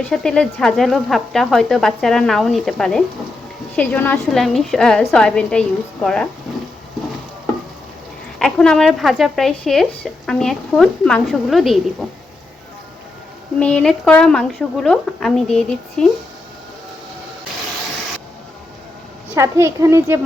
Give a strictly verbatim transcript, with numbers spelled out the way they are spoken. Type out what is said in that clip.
সরিষা তেলের ঝাঁঝালো ভাবটা হয়তো বাচ্চারা নাও নিতে পারে, সেই জন্য আসলে আমি সয়াবিনটা ইউজ করা। এখন আমার ভাজা প্রায় শেষ, আমি এখন মাংসগুলো দিয়ে দিব। মেরিনেট করা মাংসগুলো আমি দিয়ে দিচ্ছি। সাথে এখানে যে